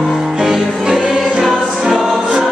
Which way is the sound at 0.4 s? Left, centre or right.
Centre.